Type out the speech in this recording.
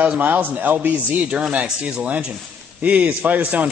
Miles and LBZ Duramax diesel engine. These Firestone